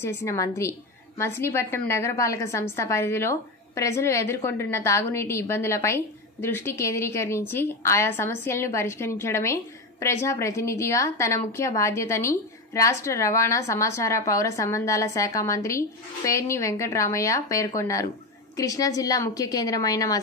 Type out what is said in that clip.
చేసిన మంత్రి మచిలీపట్నం నగరపాలక సంస్థ పరిధిలో ప్రజలు ఎదుర్కొంటున్న తాగునీటి ఇబ్బందులపై దృష్టి కేంద్రీకరించి ఆయా సమస్యలను పరిష్కరించడమే ప్రజాప్రతినిధిగా తన ముఖ్య బాధ్యతని రాష్ట్ర రవాణా, సమాచార, పౌర సంబంధాల శాఖ మంత్రి పేర్ని వెంకట్రామయ్య పేర్కొన్నారు. కృష్ణా జిల్లా ముఖ్య కేంద్రమైన.